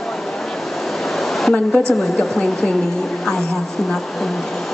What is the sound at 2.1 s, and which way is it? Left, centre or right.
Speech, centre.